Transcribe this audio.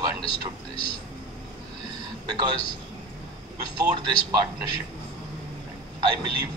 Understood this, because before this partnership, I believe.